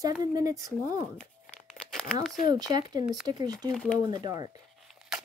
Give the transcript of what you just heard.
7 minutes long. I also checked and the stickers do glow in the dark.